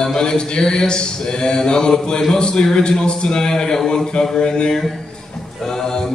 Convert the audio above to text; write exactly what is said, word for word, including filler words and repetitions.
My name's Darius, and I'm gonna play mostly originals tonight. I got one cover in there. Um,